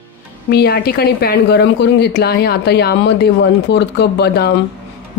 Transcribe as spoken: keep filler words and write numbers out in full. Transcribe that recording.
मी या ठिकाणी पॅन गरम करून घेतला आहे. आता यामध्ये one fourth cup बदाम.